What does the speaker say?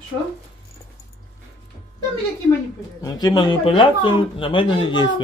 Що? Там які маніпуляції? Ну, ті маніпуляції на мене не дійствують.